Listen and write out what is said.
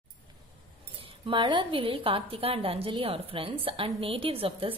Malarvizhi, Karthika and Anjali are friends and natives of this